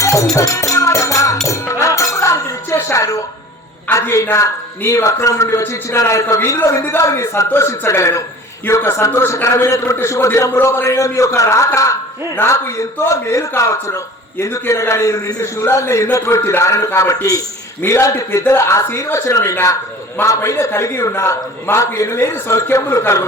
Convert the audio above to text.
ఇచ్చేశారు. అది అయినా నీ వక్రం నుండి వచ్చించిన నా యొక్క వీధిలో విందుగా నేను సంతోషించగలను. ఈ యొక్క సంతోషకరమైనటువంటి శుభ దినములో మీ యొక్క రాక నాకు ఎంతో మేలు కావచ్చును. ఎందుకనగా నేను నిన్ను శూలాన్ని ఉన్నటువంటి దానను కాబట్టి మీలాంటి పెద్దల ఆశీర్వచనమైన మా పైన కలిగి ఉన్న మాకు ఎనలేని సౌఖ్యములు కలుగు.